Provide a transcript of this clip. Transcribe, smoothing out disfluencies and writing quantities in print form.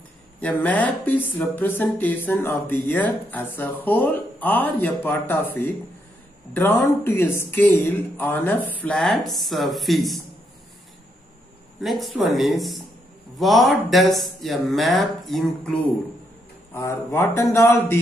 A map is representation of the earth as a whole or a part of it drawn to a scale on a flat surface. Next one is, what does a map include or what and all